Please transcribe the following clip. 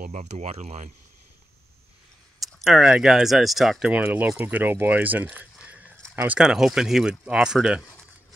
Above the waterline. All right, guys, I just talked to one of the local good old boys, and I was kind of hoping he would offer to